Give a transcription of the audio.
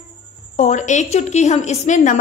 और एक चुटकी हम इसमें नमक।